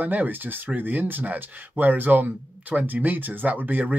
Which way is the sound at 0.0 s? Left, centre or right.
Right.